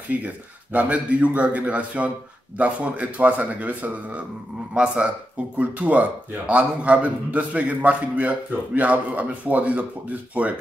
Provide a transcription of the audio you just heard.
Krieges, damit die junge Generation davon etwas, eine gewisse Masse von Kultur Ahnung haben. Deswegen machen wir haben vor dieses Projekt.